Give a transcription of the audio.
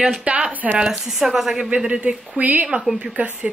In realtà sarà la stessa cosa che vedrete qui, ma con più cassetti.